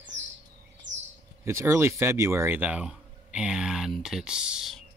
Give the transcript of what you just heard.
It's early February though, and it's